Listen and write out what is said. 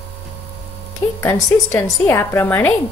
કે કન્સિસ્ટન્સી આ પ્રમાણે.